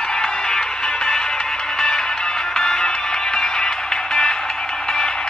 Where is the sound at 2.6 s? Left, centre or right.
Left.